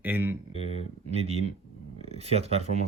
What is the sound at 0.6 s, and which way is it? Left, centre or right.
Speech, left.